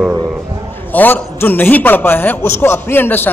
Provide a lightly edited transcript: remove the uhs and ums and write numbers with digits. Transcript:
और जो नहीं पढ़ पाया है उसको अपनी अंडरस्टैंडिंग।